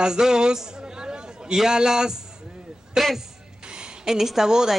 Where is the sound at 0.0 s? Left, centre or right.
Centre.